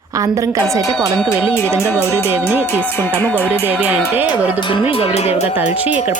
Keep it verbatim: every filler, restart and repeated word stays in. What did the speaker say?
అందరం కలిసి అయితే పొలంకి వెళ్ళి ఈ విధంగా గౌరీదేవిని తీసుకుంటాము. గౌరీదేవి అంటే వరిదుబ్బుని గౌరీదేవిగా తలిచి ఇక్కడ.